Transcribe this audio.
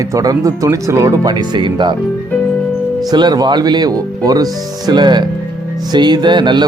தொடர்ந்து துணிச்சலோடு பணி செய்கின்றார். சிலர் வாழ்விலே ஒரு சில செய்த நல்ல.